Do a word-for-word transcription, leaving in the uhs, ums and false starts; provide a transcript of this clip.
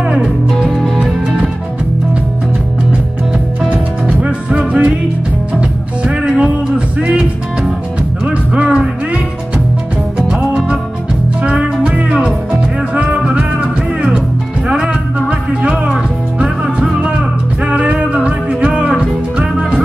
With some meat sitting on the seat, it looks very neat. On the steering wheel is a banana peel. Down in the wrecking yard, let my true love. Down in the wrecking yard, let my true